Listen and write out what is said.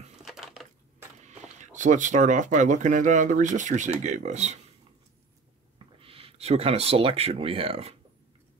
So let's start off by looking at the resistors they gave us. See what kind of selection we have.